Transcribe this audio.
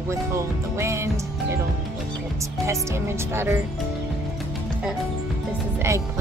Withhold the wind, it'll withhold pest damage better. This is eggplant.